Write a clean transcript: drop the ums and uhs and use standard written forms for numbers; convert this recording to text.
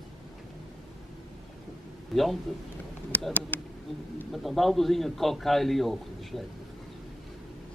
יום טוב, מ'וועט נאך באלד דא זינגען קה קלי אויך, דערשרעק מיך נישט.